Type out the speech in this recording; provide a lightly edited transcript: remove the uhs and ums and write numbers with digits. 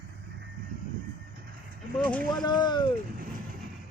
เสมอหัวเลย